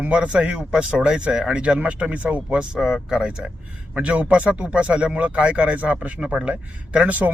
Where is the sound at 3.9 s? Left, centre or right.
Right.